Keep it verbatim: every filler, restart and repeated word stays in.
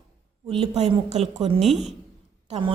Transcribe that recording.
ఉల్లిపాయ ముక్కలు కొన్ని, టమాటా.